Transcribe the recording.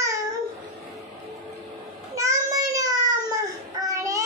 Rama Rama Hare.